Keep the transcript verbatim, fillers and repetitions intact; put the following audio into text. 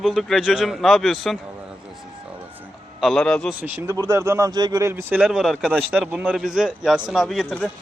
Bulduk Reco'cum, ne yapıyorsun? Allah razı olsun, sağ olasın. Allah razı olsun. Şimdi burada Erdoğan amcaya göre elbiseler var arkadaşlar. Bunları bize Yasin abi getirdi.